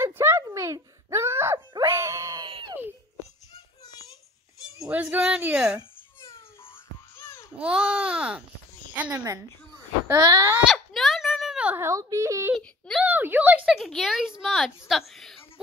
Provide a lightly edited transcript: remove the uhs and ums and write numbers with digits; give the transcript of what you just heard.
Attack me! No, no, no! Where's going here? Whoa! Enderman. Ah! No, no, no, no! Help me! No! You're like a Garry's Mod. Stop.